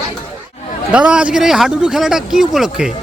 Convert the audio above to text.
দাদা, আজকের এই হাডুডু খেলাটা কি উপলক্ষে?